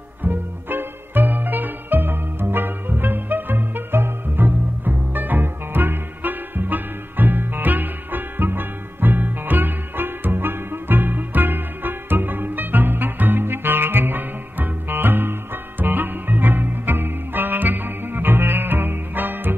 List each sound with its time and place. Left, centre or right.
0.2 s music: right